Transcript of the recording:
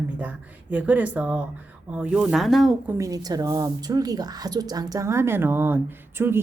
예, 그래서 요 나나오쿠미니처럼 줄기가 아주 짱짱하면은 줄기